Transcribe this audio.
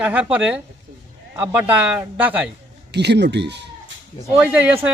আসার পরে আব্বা ডাকাই। কিসের নোটিশ? ওই যে এসআই।